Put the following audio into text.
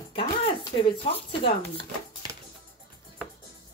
God, Spirit, talk to them.